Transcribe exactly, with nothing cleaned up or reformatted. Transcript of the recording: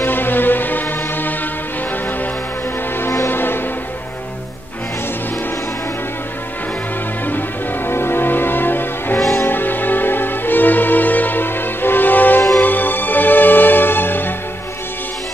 (no speech)